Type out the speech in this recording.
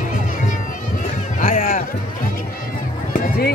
आया।